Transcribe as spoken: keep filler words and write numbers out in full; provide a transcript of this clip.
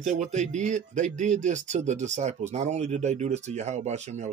That what they did, they did this to the disciples. Not only did they do this to Yahweh Hashem.